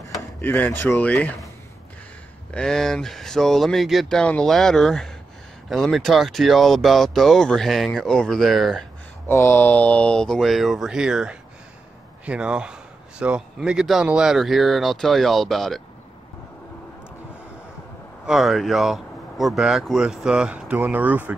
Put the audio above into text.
eventually. And so let me get down the ladder and let me talk to you all about the overhang over there, all the way over here, you know. So let me get down the ladder here and I'll tell you all about it. All right, y'all, we're back with doing the roof.